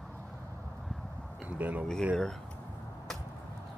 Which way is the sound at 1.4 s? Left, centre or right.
Right.